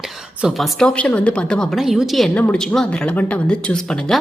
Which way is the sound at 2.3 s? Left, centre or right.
Centre.